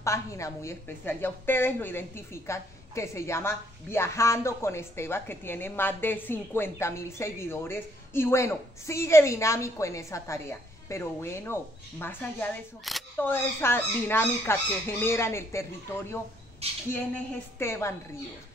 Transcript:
Página muy especial, ya ustedes lo identifican, que se llama Viajando con Esteba, que tiene más de 50.000 seguidores y bueno, sigue dinámico en esa tarea. Pero bueno, más allá de eso, toda esa dinámica que genera en el territorio, ¿quién es Esteban Ríos?